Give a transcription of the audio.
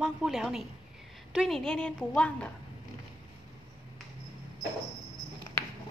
忘不了你，对你念念不忘的。